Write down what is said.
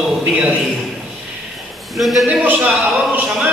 Día a día. Lo entendemos a Vamos a Más.